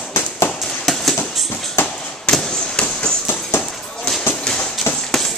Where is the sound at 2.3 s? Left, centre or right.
Centre.